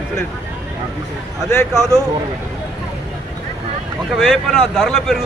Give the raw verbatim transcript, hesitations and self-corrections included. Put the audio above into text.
లేదు. అదే కాదు, ఒకవైపున ధరలు పెరుగు.